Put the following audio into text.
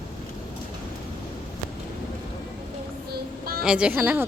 যেখানে।